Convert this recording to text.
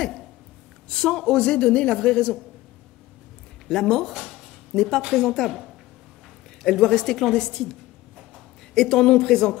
Sans oser donner la vraie raison. La mort n'est pas présentable. Elle doit rester clandestine. Étant non présentable,